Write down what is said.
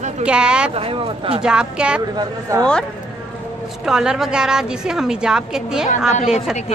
Cap, हिजाब cap और स्टॉलर वगैरह जिसे हम हिजाब कहते हैं, आप ले सकते हैं।